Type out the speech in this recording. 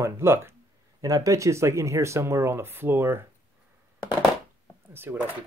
Look. And I bet you it's like in here somewhere on the floor. Let's see what else we